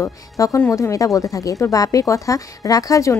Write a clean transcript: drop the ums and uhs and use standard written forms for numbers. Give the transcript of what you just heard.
তখন মধুমিতা বলতে থাকে, তোর বাপের কথা রাখার জন্য।